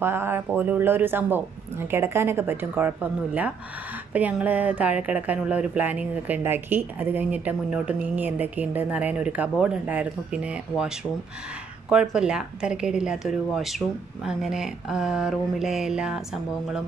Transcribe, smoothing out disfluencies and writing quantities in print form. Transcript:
പോലുള്ള ഒരു സംഭവം. കിടക്കാനൊക്കെ പറ്റും, കുഴപ്പമൊന്നുമില്ല. അപ്പോൾ ഞങ്ങൾ താഴെ കിടക്കാനുള്ള ഒരു പ്ലാനിങ് ഒക്കെ ഉണ്ടാക്കി. അത് കഴിഞ്ഞിട്ട് മുന്നോട്ട് നീങ്ങി എന്തൊക്കെയുണ്ടെന്ന് അറിയാൻ ഒരു കബോർഡ് ഉണ്ടായിരുന്നു. പിന്നെ വാഷ്റൂം കുഴപ്പമില്ല, തിരക്കേടില്ലാത്തൊരു വാഷ്റൂം. അങ്ങനെ റൂമിലെ എല്ലാ സംഭവങ്ങളും.